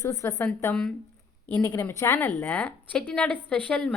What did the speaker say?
வசந்தம். இன்றைக்கி நம்ம சேனலில் செட்டிநாடு ஸ்பெஷல்.